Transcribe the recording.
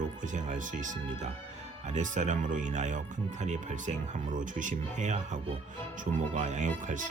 고생할 수 있습니다. 아랫사람으로 인하여 큰 탈이 발생하므로 조심해야 하고 조모가 양육할 수